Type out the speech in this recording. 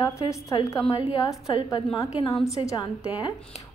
फिर स्थल कमल या स्थल पद्मा के नाम से जानते हैं।